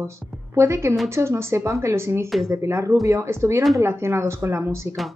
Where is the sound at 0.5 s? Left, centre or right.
Right.